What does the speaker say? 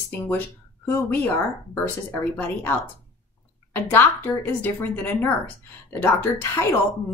Distinguish who we are versus everybody else. A doctor is different than a nurse. The doctor title